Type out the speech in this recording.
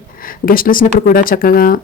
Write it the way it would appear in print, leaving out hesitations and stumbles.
గెస్ట్లు వచ్చినప్పుడు కూడా చక్కగా.